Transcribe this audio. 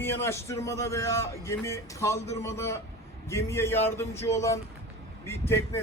Yanaştırmada veya gemi kaldırmada gemiye yardımcı olan bir tekne.